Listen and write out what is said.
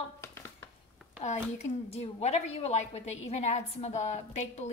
You can do whatever you would like with it. Even add some of the baked.